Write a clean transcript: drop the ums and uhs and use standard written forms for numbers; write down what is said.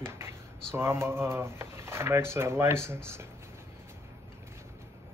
So I'm actually a licensed.